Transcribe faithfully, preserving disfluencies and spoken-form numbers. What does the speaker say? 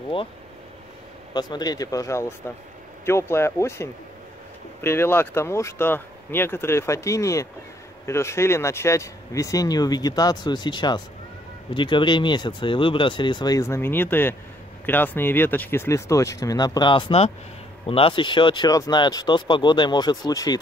Во. Посмотрите, пожалуйста. Теплая осень привела к тому, что некоторые фотинии решили начать весеннюю вегетацию сейчас, в декабре месяце, и выбросили свои знаменитые красные веточки с листочками. Напрасно. У нас еще черт знает, что с погодой может случиться.